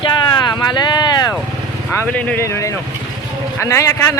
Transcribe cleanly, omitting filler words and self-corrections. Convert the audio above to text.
จ้า มาแล้ว Boleh nu, boleh nu, boleh nu. อันไหนอาคาร